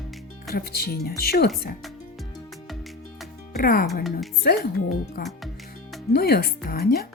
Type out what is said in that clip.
Кравчиня. Що це? Правильно, це голка. Ну і остання.